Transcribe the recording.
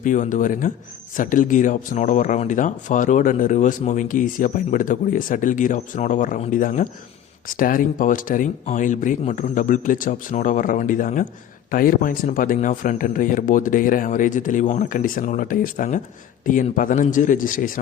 வந்து வருங்க. சட்டில் கீர் ஆப்ஷனோட வர்ற வண்டி தான். Forward and reverse மூவிங்க்கு ஈஸியாக பயன்படுத்தக்கூடிய சட்டில் கீர் ஆப்ஷனோட வர்ற வண்டி தாங்க. Steering, power steering, oil brake மற்றும் டபுள் கிளச் ஆப்ஷனோட வர்ற வண்டி தாங்க. டயர் பாயிண்ட்ஸ்னு பார்த்தீங்கன்னா front and rear both tyre average தெளிவான கண்டிஷனில் உள்ள டயர்ஸ் தாங்க. TN 15 registration.